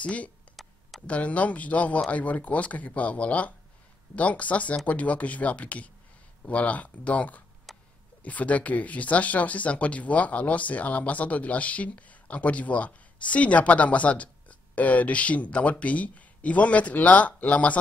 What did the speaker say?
Ici, dans le nombre, je dois avoir Ivory Coast quelque part. Voilà. Donc, ça, c'est en Côte d'Ivoire que je vais appliquer. Voilà. Donc, il faudrait que je sache si c'est en Côte d'Ivoire, alors c'est à l'ambassade de la Chine en Côte d'Ivoire. S'il n'y a pas d'ambassade de Chine dans votre pays, ils vont mettre là l'ambassade.